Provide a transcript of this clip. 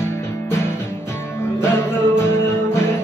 I love the world.